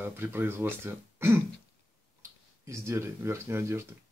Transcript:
При производстве изделий верхней одежды.